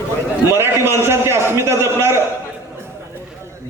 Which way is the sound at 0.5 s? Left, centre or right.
Right.